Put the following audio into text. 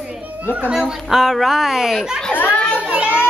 Look, come here. All right.